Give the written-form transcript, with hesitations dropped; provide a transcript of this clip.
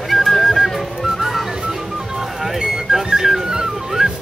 Aye, we're done sailing for the day.